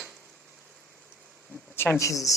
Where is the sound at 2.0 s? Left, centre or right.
Left.